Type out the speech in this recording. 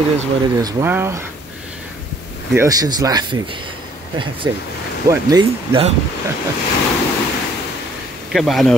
It is what it is. Wow. The ocean's laughing. Say, what, me? No. Come on,